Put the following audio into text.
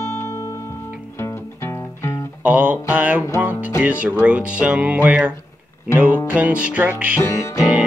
All I want is a road somewhere, no construction.